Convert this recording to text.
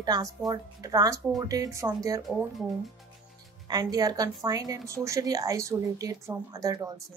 Transported from their own home, and they are confined and socially isolated from other dolphins.